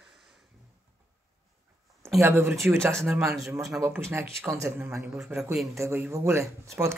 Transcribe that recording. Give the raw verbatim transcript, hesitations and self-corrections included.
I aby wróciły czasy normalne, żeby można było pójść na jakiś koncert normalnie, bo już brakuje mi tego i w ogóle spotkać.